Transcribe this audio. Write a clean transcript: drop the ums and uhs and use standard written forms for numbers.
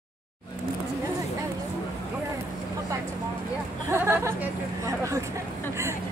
Come back tomorrow. Yeah. Schedule tomorrow.